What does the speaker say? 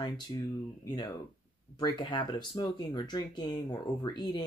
To, break a habit of smoking or drinking or overeating.